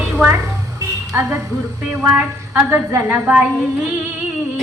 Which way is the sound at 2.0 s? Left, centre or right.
Right.